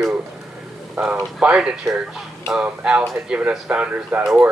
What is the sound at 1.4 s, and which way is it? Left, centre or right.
Speech, centre.